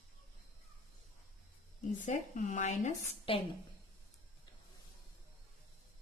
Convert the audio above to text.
Z -10.